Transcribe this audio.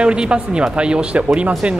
イオリティパスには対応しておりません。